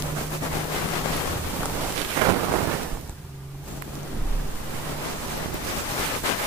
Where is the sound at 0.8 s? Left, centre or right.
Left.